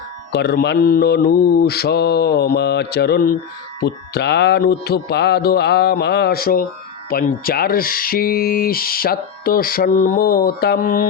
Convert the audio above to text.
কর্মান্ননুসমাচরণ পুত্রানুৎপাদ আমাস পঞ্চার্ষি সন্মতাম।